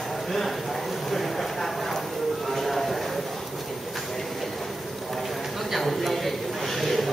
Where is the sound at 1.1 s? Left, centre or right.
Centre.